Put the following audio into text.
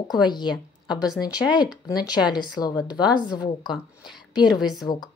Буква Е обозначает в начале слова два звука. Первый звук.